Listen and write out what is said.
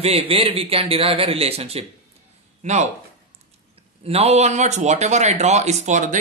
Way where we can derive a relationship. Now onwards, whatever I draw is for the